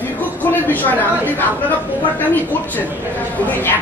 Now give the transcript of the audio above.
দীর্ঘক্ষণের বিষয় না, আমি ঠিক আপনারা প্রপার টাইমই করছেন, কিন্তু।